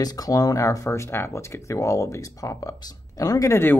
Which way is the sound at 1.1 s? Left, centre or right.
Left.